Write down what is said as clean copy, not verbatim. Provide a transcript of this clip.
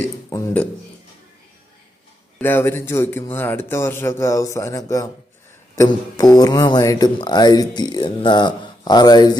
ഉണ്ട്. എല്ലാവരും ചോദിക്കുന്നത് അടുത്ത വർഷമൊക്കെ അവസാനമൊക്കെ പൂർണ്ണമായിട്ടും 6000.